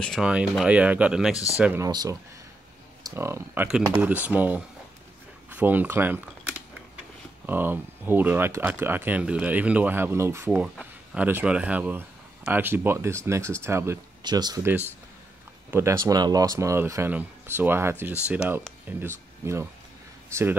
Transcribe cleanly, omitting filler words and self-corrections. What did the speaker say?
Trying my, yeah, I got the Nexus 7 also. I couldn't do the small phone clamp holder. I can't do that. Even though I have a Note 4, I just rather have a. I actually bought this Nexus tablet just for this, but that's when I lost my other Phantom, so I had to just sit out and just, you know, sit it.